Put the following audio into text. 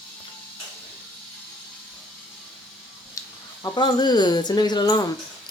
அப்புறம் வந்து சின்ன வயசுலலாம்.